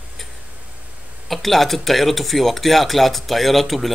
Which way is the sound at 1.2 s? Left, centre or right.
Centre.